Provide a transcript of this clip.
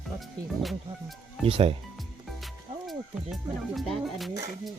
วัดศรีทรงธรรม อยู่ไส โอ้ ผู้เดียว ติดตามอันนี้สิให้